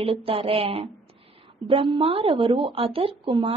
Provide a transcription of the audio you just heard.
ಹೇಳುತ್ತಾರೆ. ಬ್ರಹ್ಮಾರವರು ಅದರ್ ಕುಮಾರ್.